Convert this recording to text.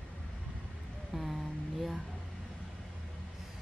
And yeah.